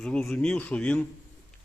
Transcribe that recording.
Зрозумів, що він.